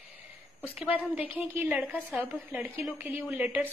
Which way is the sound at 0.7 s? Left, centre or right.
Centre.